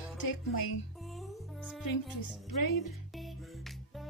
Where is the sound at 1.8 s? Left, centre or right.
Left.